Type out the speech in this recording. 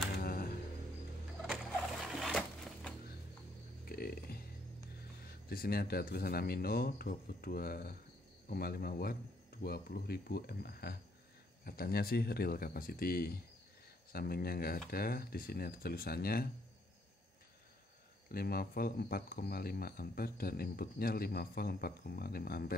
Oke. Di sini ada tulisan Amino 22,5 watt 20.000 mAh. Katanya sih real capacity. Sampingnya nggak ada. Di sini ada tulisannya 5 volt 4,5 ampere dan inputnya 5 volt 4,5 ampere.